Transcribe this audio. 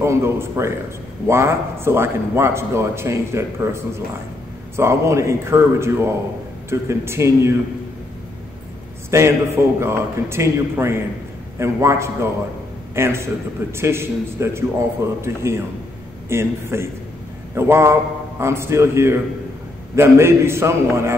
On those prayers. Why? So I can watch God change that person's life. So I want to encourage you all to continue stand before God, continue praying, and watch God answer the petitions that you offer up to him in faith. And while I'm still here, there may be someone out